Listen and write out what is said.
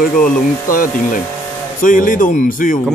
佢個籠得一點零，所以呢度唔需要。